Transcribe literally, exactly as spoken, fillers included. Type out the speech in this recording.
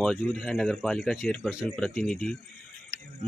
मौजूद है नगरपालिका चेयरपर्सन प्रतिनिधि।